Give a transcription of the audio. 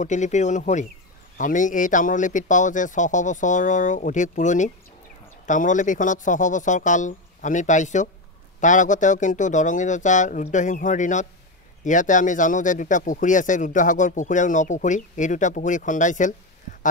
প্ৰতিলিপিৰ অনুসৰি আমি এই তাম্ৰলিপিত পাওঁ যে 600 বছৰৰ অধিক পুৰণি। তাম্ৰলিপিখনত 600 বছৰ কাল আমি পাইছোঁ। তাৰ আগতেও কিন্তু দৰঙী ৰজা ৰুদ্ৰসিংহৰ দিনত ইয়াতে আমি জানো যে দুটা পুখুৰী আছে, ৰুদ্ৰসাগৰ পুখুৰী আৰু নপুখুৰী। এই দুটা পুখুৰী খন্দাইছিল।